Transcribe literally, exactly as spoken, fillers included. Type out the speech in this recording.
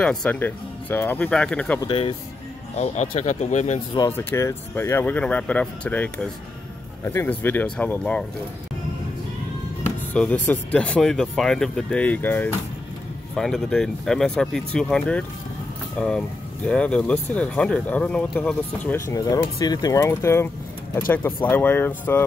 On Sunday. So I'll be back in a couple days. I'll, I'll check out the women's as well as the kids. But yeah, we're gonna wrap it up for today because I think this video is hella long, dude. So this is definitely the find of the day, you guys. Find of the day, M S R P two hundred. Um, yeah, they're listed at a hundred. I don't know what the hell the situation is. I don't see anything wrong with them. I checked the flywire and stuff.